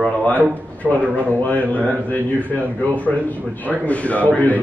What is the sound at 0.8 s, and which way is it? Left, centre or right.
Speech, centre.